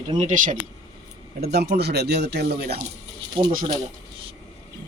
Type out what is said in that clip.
এটা নেটের শাড়ি, এটার দাম 1500 টাকা, 2000 টাকার লোক। এটা 1500 টাকা।